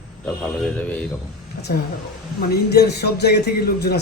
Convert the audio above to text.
ভালো হয়ে যাবে এইরকম। আচ্ছা, মানে ইন্ডিয়ার সব জায়গা থেকে লোকজন।